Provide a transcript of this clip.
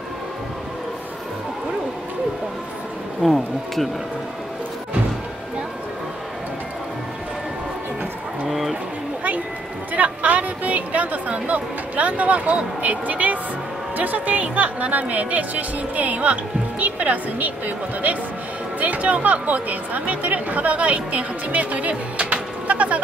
これ大きいか。うん、大きいね。はい、こちら RV ランドさんのランドワゴンエッジです。乗車定員が7名で、就寝定員は2+2ということです。全長が 5.3 メートル、幅が 1.8 メートル、高さが